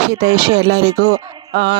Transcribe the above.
ಹಿತೈಷಿ ಎಲ್ಲರಿಗೂ.